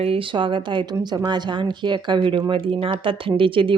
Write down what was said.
स्वागत आहे तुमचं माझ्या आणखी एका व्हिडिओमध्ये. ना आता थंडीचे दिवस.